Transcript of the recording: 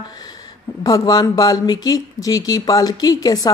भगवान वाल्मीकि जी की पालकी के साथ।